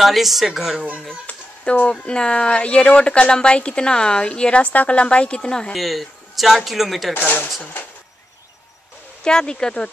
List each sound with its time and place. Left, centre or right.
0.0 s speech: centre
1.2 s speech: left
5.7 s speech: centre
7.2 s speech: left
9.2 s speech: centre